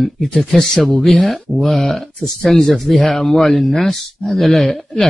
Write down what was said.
يتكسب بها وتستنزف بها أموال الناس، هذا لا.